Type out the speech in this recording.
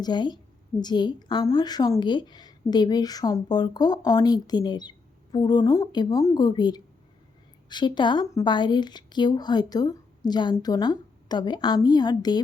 যায় যে আমার সঙ্গে দেবের সম্পর্ক অনেক দিনের, পুরনো এবং গভীর। সেটা বাইরের কেউ হয়তো জানতো না, তবে আমি আর দেব।